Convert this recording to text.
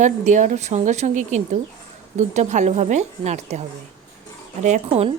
দেওয়ার সঙ্গে সঙ্গে কিন্তু দুধটা ভালোভাবে নাড়তে হবে। আর এখন